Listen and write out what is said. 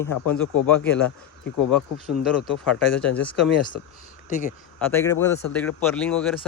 आपण जो कोबा केला की कोबा खूप सुंदर होतो, फाटायचा चान्सेस कमी असतात. ठीक आहे. आता इकडे बघत असाल तर इकडे पर्लिंग वगैरे.